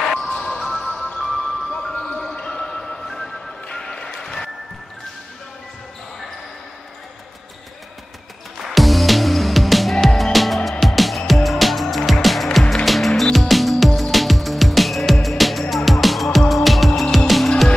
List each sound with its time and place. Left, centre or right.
0.0 s music: centre
8.6 s music: centre